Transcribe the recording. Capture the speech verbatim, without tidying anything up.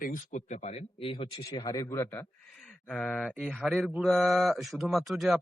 Use করতে পারেন। এই হচ্ছে সেই হাড়ের গুঁড়াটা। আহ, এই হাড়ের গুঁড়া শুধুমাত্র যে।